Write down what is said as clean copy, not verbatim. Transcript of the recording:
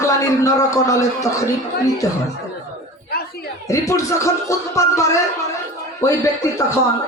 গ্লানির নরকনলে তখনই পীড়িত হয়। রিপুর যখন উৎপাত বাড়ে, ওই ব্যক্তি তখন